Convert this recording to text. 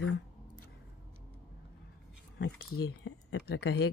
Aqui é pra carregar.